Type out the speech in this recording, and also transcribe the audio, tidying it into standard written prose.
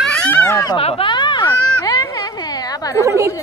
হ্যাঁ বাবা, হ্যাঁ হ্যাঁ হ্যাঁ, আবার।